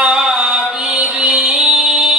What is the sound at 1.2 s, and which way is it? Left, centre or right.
Music, centre.